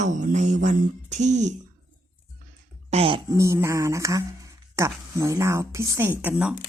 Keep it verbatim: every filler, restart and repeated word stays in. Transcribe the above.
ในวันที่ แปด มีนานะคะ กับหวยลาวพิเศษกันเนาะ